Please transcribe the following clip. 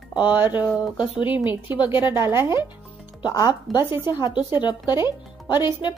और कसूरी मेथी वगैरह डाला है। तो आप बस इसे हाथों से रब करें और इसमें।